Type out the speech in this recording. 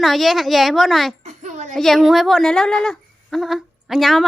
หน่อย แหย่ให้พ่อหน่อย แหย่หูให้พ่อหน่อย เร็ว เร็ว เร็ว เอา ยาวม